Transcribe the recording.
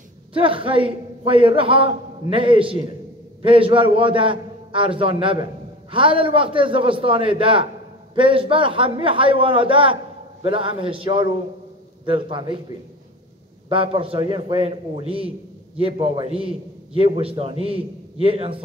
Ti xey xwe yê riha neêşînin. Pêşber wa de erzan nebe. Her li wextê zivistanê de pêşber hemî heywana de bila em hişyar û diltenik bîn. Berpirsiyariyên xwe yên olî, yê bawerî, yê wijdanî, yê.